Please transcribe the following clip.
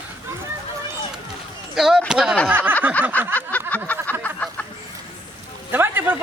Опа! Давайте.